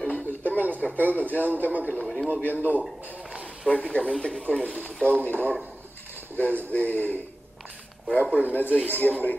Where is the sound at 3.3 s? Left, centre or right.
Right.